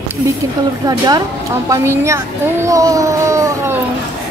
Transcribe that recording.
Bikin telur dadar tanpa minyak. Wow.